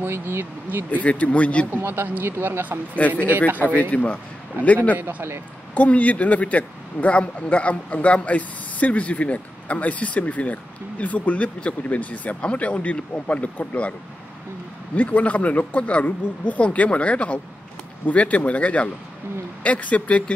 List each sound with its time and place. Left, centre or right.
0.0 s speech: right
0.8 s speech: left
1.7 s speech: right
3.3 s speech: right
3.9 s speech: left
4.6 s speech: right
5.8 s speech: left
15.0 s speech: left